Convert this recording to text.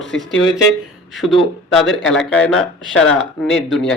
সৃষ্টি হয়েছে শুধু তাদের এলাকায় না, সারা নেট দুনিয়া।